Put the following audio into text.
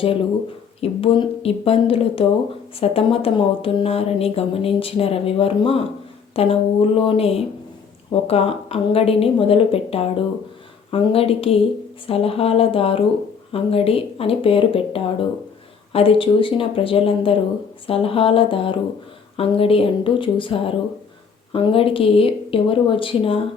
ప్రజలు ఇబ్బందులతో సతమతమవుతున్నారని గమనించిన రవివర్మ తన ఊళ్ళోనే ఒక అంగడిని మొదలుపెట్టాడు. అంగడికి సలహాలదారు అంగడి అని పేరు పెట్టాడు. అది చూసిన ప్రజలందరూ సలహాలదారు అంగడి అంటూ చూశారు. అంగడికి ఎవరు వచ్చినా.